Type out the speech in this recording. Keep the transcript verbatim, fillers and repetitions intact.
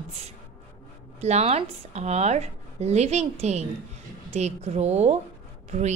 Plants are living things. They grow, breathe.